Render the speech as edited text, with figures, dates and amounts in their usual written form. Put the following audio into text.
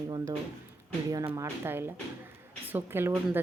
ಈ ಒಂದು ವಿಡಿಯೋನ ಮಾಡ್ತಾಯಿಲ್ಲ. ಸೊ ಕೆಲವೊಂದಷ್ಟು.